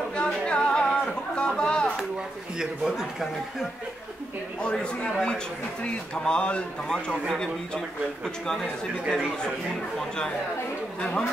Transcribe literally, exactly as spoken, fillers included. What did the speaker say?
प्यार प्यार हुक्का बार, ये तो बहुत हिट गाना है। और इसी बीच इतनी धमाल धमा चौकड़ी के बीच कुछ गाने ऐसे भी थे जो सुकून पहुंचाए। फिर हम।